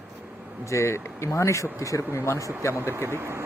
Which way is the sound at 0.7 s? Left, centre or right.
Left.